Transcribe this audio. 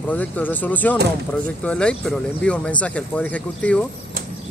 Proyecto de resolución, no un proyecto de ley, pero le envío un mensaje al Poder Ejecutivo.